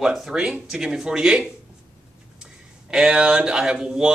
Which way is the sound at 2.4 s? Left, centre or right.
Centre.